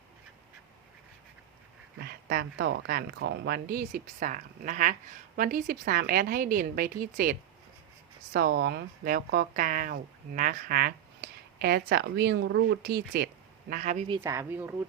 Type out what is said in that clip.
มาตามต่อกันของวันที่ 13 นะคะ วันที่ 13 แอดให้เด่นไปที่ 7 2 แล้วก็ 9 นะคะ แอดจะวิ่งรูดที่ 7 นะคะ พี่ๆจ๋าวิ่งรูด